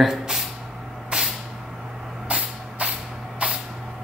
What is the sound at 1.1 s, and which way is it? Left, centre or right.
Vehicle, centre.